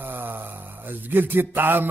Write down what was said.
اش قلتي الطعام؟